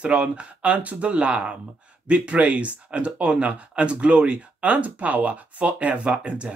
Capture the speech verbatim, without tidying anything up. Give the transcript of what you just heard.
Throne and to the Lamb be praise and honor and glory and power forever and ever.